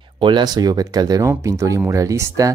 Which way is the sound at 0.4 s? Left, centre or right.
Right.